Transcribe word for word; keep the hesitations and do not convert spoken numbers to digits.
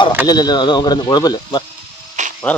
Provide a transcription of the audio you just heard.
ഇല്ല ഇല്ല ഇല്ല, അത് അവൻ കിടന്ന് കുഴപ്പമില്ല. വാ. മാറ്.